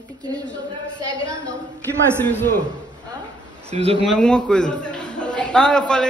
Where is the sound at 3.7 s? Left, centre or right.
Right.